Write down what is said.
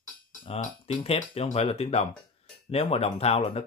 Đó, tiếng thép chứ không phải là tiếng đồng. Nếu mà đồng thau là nó.